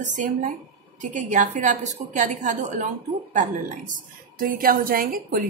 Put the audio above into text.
Same line, ठीक है, या फिर आप इसको क्या दिखा दो, along to parallel lines, तो ये क्या हो जाएंगे?